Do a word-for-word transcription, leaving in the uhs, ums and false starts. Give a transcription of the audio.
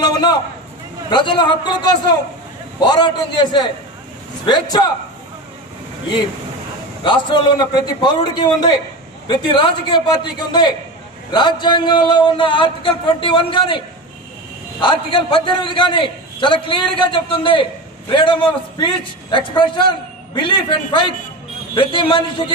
ఉన్న ప్రజల హక్కుల కోసం పోరాటం చేసే స్వేచ్ఛ ఈ రాష్ట్రంలో ఉన్న ప్రతి పౌరుడికి ఉంది, ప్రతి రాజకీయ పార్టీకి ఉంది. రాజ్యాంగంలో ఉన్న article twenty one కానీ ఆర్టికల్ పద్దెనిమిది కానీ చాలా క్లియర్ గా చెప్తుంది, freedom of speech, expression, belief and faith. ప్రతి మనిషికి.